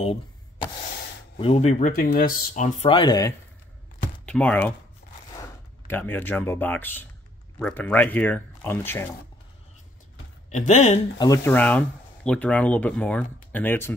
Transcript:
We will be ripping this on Friday, tomorrow. Got me a jumbo box, ripping right here on the channel. And then I looked around a little bit more, and they had some